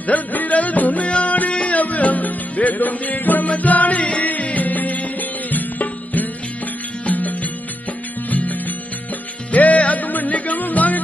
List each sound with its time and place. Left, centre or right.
0.0 s music: left